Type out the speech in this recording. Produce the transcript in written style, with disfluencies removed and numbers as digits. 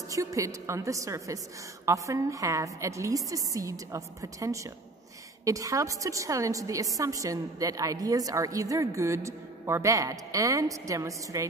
Stupid on the surface often have at least a seed of potential. It helps to challenge the assumption that ideas are either good or bad and demonstrate.